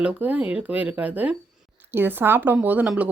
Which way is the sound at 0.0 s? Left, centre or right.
Centre.